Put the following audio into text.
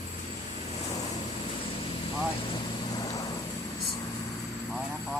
คอย คอยนะคอย